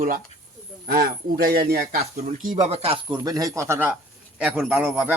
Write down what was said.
হ্যাঁ, উঠাইয়া নিয়ে কাজ করবেন, কিভাবে কাজ করবেন এই কথাটা এখন ভালোভাবে।